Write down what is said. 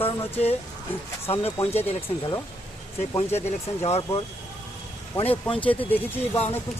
কারণ হচ্ছে সামনে পঞ্চায়েত ইলেকশন গেল, সেই পঞ্চায়েত ইলেকশন যাওয়ার পর অনেক পঞ্চায়েতে দেখেছি বা অনেক।